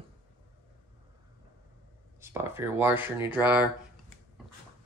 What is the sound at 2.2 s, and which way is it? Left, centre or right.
Speech, centre.